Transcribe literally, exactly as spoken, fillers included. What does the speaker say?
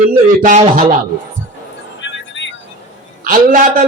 জন্য এটাও হালাল। আল্লাহ।